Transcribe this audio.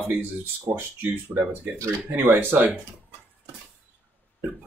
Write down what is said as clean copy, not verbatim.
Litres of squash juice, whatever, to get through. Anyway, so.